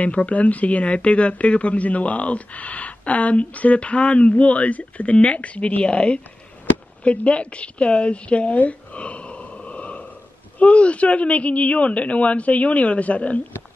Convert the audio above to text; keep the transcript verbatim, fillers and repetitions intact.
Problem, so you know, bigger bigger problems in the world. Um, so the plan was for the next video, for next Thursday. Oh, sorry for making you yawn, don't know why I'm so yawny all of a sudden.